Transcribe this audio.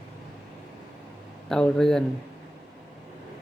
เตาเรือน